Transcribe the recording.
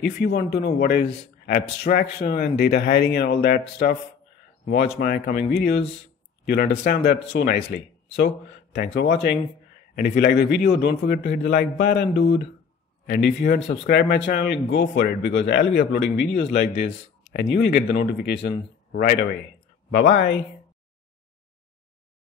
If you want to know what is abstraction and data hiding and all that stuff, watch my coming videos. You'll understand that so nicely. So thanks for watching. And if you like the video, don't forget to hit the like button, dude. And if you haven't subscribed my channel, go for it, because I'll be uploading videos like this and you will get the notification right away. Bye bye.